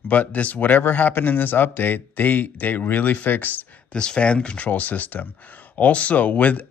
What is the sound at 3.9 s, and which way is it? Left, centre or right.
Speech, centre.